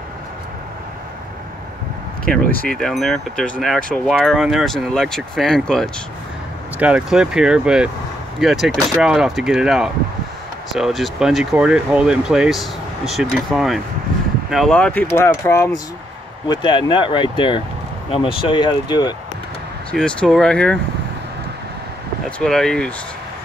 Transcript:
Can't really see it down there, but there's an actual wire on there. It's an electric fan clutch. It's got a clip here, but you gotta take the shroud off to get it out. So just bungee cord it, hold it in place. It should be fine. Now a lot of people have problems with that nut right there. I'm gonna show you how to do it. See this tool right here? That's what I used.